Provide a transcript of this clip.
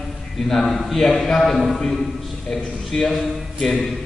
την αδικία κάθε μορφής εξουσίας και